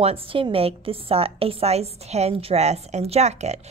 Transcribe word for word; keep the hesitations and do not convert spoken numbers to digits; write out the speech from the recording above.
Wants to make the si- a size ten dress and jacket.